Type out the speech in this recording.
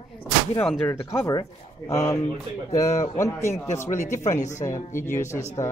Here under the cover, the one thing that's really different is it uses the